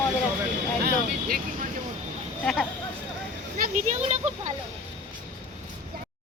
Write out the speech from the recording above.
একদম। না, ভিডিওগুলো খুব ভালো।